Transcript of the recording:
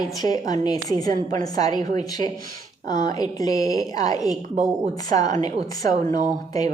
છે અને સિઝન પણ સારી હોય છે, એટલે આ એક બહુ ઉત્સાહ અને ઉત્સવનો તહેવાર.